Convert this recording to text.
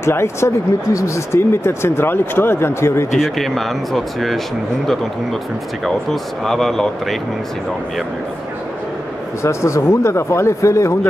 Gleichzeitig mit diesem System mit der Zentrale gesteuert werden, theoretisch? Wir geben an, so zwischen 100 und 150 Autos, aber laut Rechnung sind auch mehr möglich. Das heißt also 100 auf alle Fälle, 100.